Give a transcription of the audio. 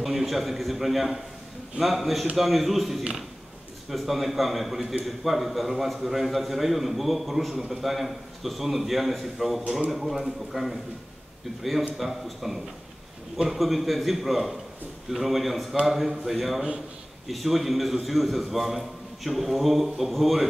Шановні учасники зібрання, на нещодавній зустрічі з представниками політичних партій та громадських організацій району було порушено питання стосовно діяльності правоохоронних органів, окремих підприємств та установ. Оргкомітет зібрав від громадян скарги, заяви, і сьогодні ми зустрілися з вами, щоб обговорити.